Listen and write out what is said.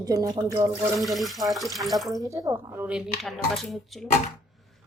জন্য এখন জল গরম জলই খাওয়াচ্ছি, ঠান্ডা পড়ে গেছে তো, আর ওর এমনি ঠান্ডা কাশি হচ্ছিলো।